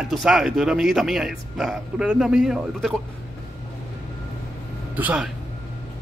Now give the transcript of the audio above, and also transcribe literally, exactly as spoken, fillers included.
Tú sabes, tú eres amiguita mía. Nah, tú no eres nada mía. Tú, te... tú sabes.